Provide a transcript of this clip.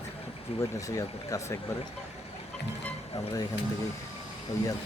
Dubai international airport কাছে একবারে। আমরা এখান থেকেই ওই।